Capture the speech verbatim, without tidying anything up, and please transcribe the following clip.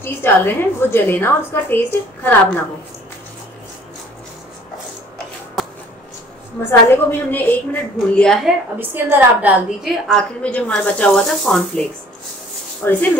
चीज डाल रहे हैं वो जले ना और उसका टेस्ट खराब ना हो। मसाले को भी हमने एक मिनट भून लिया है। अब इसके अंदर आप डाल दीजिए आखिर में जो हमारा बचा हुआ था कॉर्नफ्लेक्स और इसे।